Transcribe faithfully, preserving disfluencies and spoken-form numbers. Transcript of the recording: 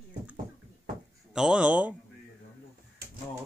No, no.